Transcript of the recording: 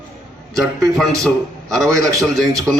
ZP funds 60 లక్షలు చేయించుకున్నాం.